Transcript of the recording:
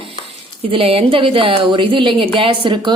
இதுல எந்த வித ஒரு இது இல்லைங்க. கேஸ் இருக்கோ.